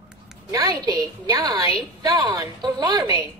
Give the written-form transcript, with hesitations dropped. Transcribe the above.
99 zone alarming.